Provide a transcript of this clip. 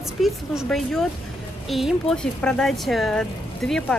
Спит, служба идет, и им пофиг продать две пары.